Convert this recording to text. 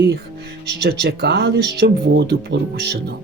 Тих, що чекали, щоб воду порушено.